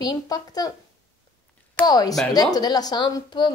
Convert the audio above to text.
Impact. Poi Bello. Scudetto della Samp.